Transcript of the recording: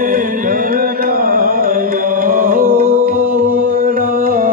લડાયા.